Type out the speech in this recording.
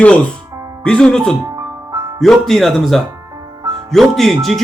Yoğuz. Bizi unutun. Yok deyin adımıza. Yok deyin çünkü.